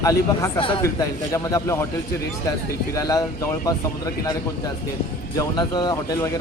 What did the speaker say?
अलिबाग हा कसा फिरता येईल, त्याच्यामध्ये आपल्या हॉटेलचे रेट्स काय असतील, फिरायला जवळपास समुद्रकिनारे कोणते असतील, जेवणाचं हॉटेल वगैरे.